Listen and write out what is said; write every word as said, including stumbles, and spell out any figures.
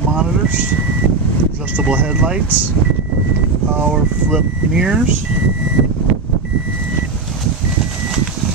Monitors, adjustable headlights, power flip mirrors.